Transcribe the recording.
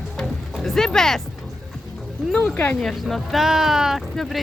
The best! Ну, конечно, так. Добрий.